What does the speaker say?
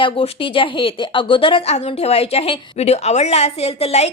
गोष्टी ज्या आहे ते अगोदरच आणून ठेवायच्या आहे. व्हिडिओ आवडला असेल तर लाईक.